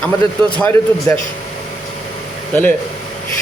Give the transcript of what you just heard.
আমাদের তো ছয় ঋতুর দেশ, তাহলে।